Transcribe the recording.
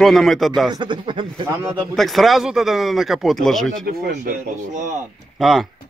Что нам это даст? Нам надо будет. Так сразу тогда надо на капот ложить. Слушай, Руслан. А.